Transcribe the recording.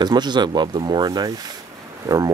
As much as I love the Mora knife, or